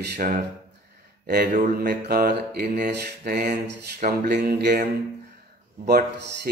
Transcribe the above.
A rule maker in a strange stumbling game, but she.